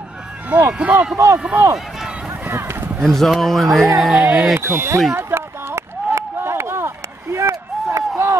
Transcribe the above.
Come on, come on, come on, come on. End zone and incomplete. Let's go. Let's go.